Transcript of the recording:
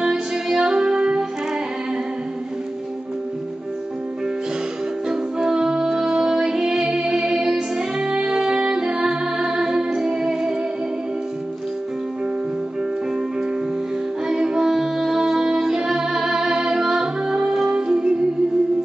Of your hand for 4 years and a day. I wondered what you.